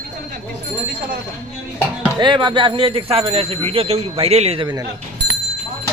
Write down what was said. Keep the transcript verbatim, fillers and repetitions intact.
এ ভাবি, আপনি এদিক চাবেন, এসে ভিডিওতে বাইরে নিয়ে যাবেন না।